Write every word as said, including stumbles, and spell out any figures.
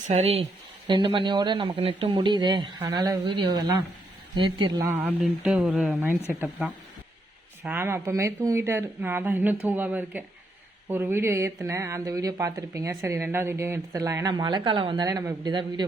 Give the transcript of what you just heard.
சரி, ரெண்டு மணியோடு நமக்கு நெட்டு முடியுதே, அதனால் வீடியோவெல்லாம் ஏற்றிடலாம் அப்படின்ட்டு ஒரு மைண்ட் செட்டப் தான். சாம் அப்போமே தூங்கிட்டார், நான் தான் இன்னும் தூங்காமல் இருக்கேன். ஒரு வீடியோ ஏற்றினேன், அந்த வீடியோ பார்த்துருப்பீங்க. சரி, ரெண்டாவது வீடியோ எடுத்துடலாம். ஏன்னா மழைக்காலம் வந்தாலே நம்ம இப்படி தான் வீடியோ.